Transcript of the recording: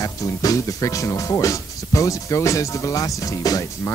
Have to include the frictional force. Suppose it goes as the velocity, write.